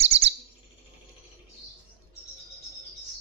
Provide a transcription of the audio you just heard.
(no speech)